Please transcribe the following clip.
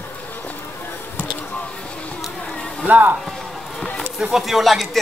La, se kote yo lage tèt.